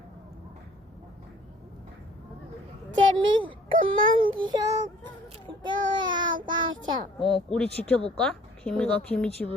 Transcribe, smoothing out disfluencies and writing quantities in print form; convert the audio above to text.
개미 그만 기억 돌아가서. 우리 지켜볼까? 개미가 개미 집을.